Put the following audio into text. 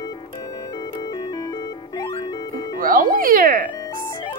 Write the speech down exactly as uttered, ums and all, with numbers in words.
Rally X.